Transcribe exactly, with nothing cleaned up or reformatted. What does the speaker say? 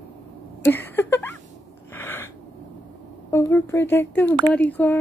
Overprotective bodyguard.